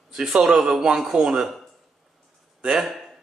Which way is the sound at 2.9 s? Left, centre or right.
Centre.